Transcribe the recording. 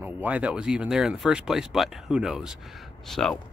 Know why that was even there in the first place, but who knows. So.